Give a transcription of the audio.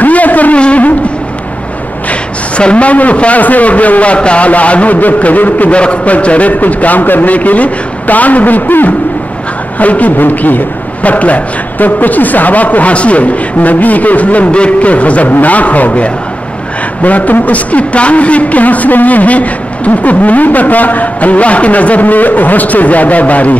कर रहे हैं। सलमान अल-फारसी रज़ी अल्लाह तआला अन्हु जब खजूर के दरख्त पर चढ़े कुछ काम करने के लिए, टांग बिल्कुल हल्की फुल्की है, पतला है, तो कुछ ही सहाबा को हंसी आई। नबी के वसल्लम देख के गज़बनाक हो गया, बोला तुम उसकी टांग देख के हंस रहे हैं, तुमको नहीं पता अल्लाह की नज़र में उहद से ज्यादा भारी।